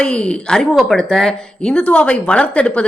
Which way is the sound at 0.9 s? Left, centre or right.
Centre.